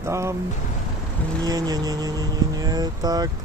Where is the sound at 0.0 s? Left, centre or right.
Centre.